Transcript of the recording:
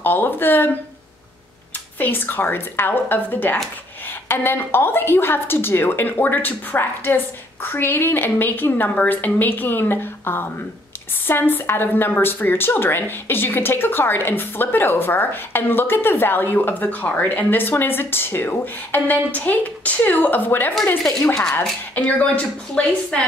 All of the face cards out of the deck. And then all that you have to do in order to practice creating and making numbers and making sense out of numbers for your children is you could take a card and flip it over and look at the value of the card, and this one is a 2, and then take 2 of whatever it is that you have and you're going to place them.